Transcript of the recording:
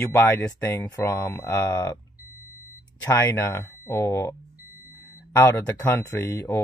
You buy this thing from China or out of the country or